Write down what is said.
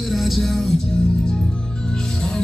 Without you.